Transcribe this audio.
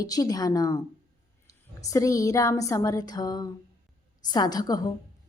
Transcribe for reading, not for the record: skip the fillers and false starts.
ध्यान. श्रीराम समर्थ. साधक हो.